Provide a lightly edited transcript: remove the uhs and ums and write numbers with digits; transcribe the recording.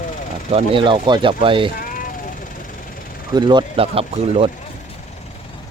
ตอนนี้เราก็จะไป ขึ้นรถนะครับขึ้นรถ